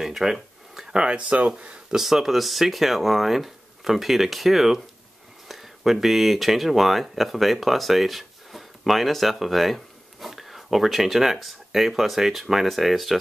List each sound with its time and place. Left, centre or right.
0.0 s a sound: centre
0.9 s speech: centre
2.0 s speech: centre